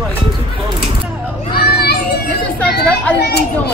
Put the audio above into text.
This is something else I need to be doing.